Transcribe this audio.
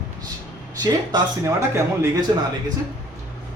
সে তার সিনেমাটা কেমন লেগেছে না লেগেছে।